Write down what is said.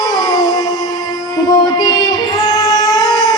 গতি।